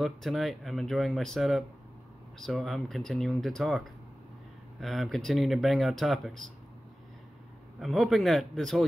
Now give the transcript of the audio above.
Look tonight. I'm enjoying my setup, so I'm continuing to talk. I'm continuing to bang out topics. I'm hoping that this whole